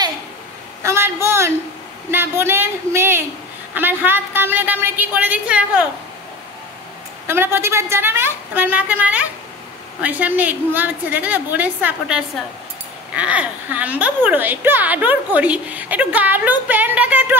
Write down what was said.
তোমার বোন না বোনের মেয়ে আমার হাত কামড়ে কামড়ে কি করে দিচ্ছে দেখো। তোমরা প্রতিবাদ জানাবে তোমার মাকে মারে? ওই সামনে ঘুমাচ্ছে দেখেছো, বোনের সাপোর্টার সব। আর হাম্বা বুড়ো, একটু আদর করি, একটু গাবলু প্যান্ডাকে একটু।